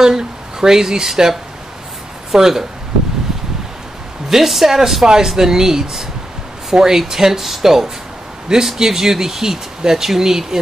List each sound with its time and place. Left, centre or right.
0.0 s speech: centre
4.3 s speech: centre